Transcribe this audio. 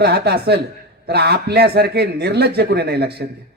राहत असेल तर आपल्यासारखे निर्लज्ज कुणी नाही, लक्षात घ्या.